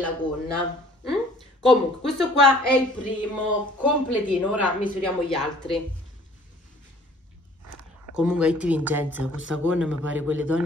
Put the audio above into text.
La gonna. Comunque, questo qua è il primo completino. Ora misuriamo gli altri. Comunque, Vincenza, questa gonna mi pare quelle donne.